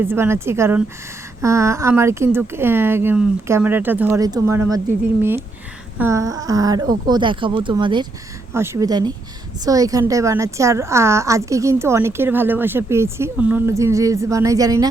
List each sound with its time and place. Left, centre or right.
0.0 s a woman's voice: centre
6.0 s a woman's voice: centre